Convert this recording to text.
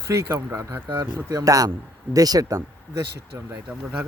Freak আমরা ঢাকার প্রতি আমরা টান, দেশের টান। দেশের টান, রাইট। আমরা ঢাকা।